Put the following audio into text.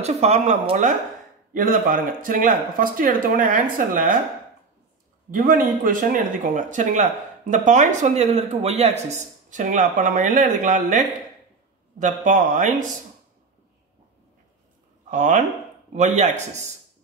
வச்சு ஃபார்முலா போல எழுத பாருங்க, சரிங்களா? ஃபர்ஸ்ட் எடுத்த உடனே ஆன்சரில் கிவன் ஈக்குவேஷன் எழுதிக்கோங்க, சரிங்களா? இந்த பாயிண்ட்ஸ் வந்து எதில் இருக்குது? ஒய் ஆக்சிஸ், சரிங்களா? அப்போ நம்ம என்ன எழுதிக்கலாம்? Let the points on y axis.